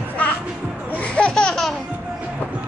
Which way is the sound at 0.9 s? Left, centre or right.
Left.